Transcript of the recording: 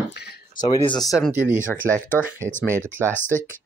So it is a 70 litre collector. It's made of plastic.